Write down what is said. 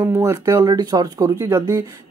ମୁଁ ଏତେ already search କରୁଛି। ଯଦି।